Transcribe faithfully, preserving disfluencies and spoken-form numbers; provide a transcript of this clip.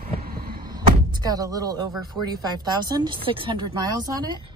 It's got a little over forty-five thousand six hundred miles on it.